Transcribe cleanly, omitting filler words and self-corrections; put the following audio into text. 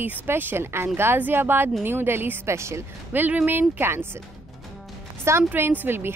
Special and Ghaziabad New Delhi Special will remain cancelled. Some trains will be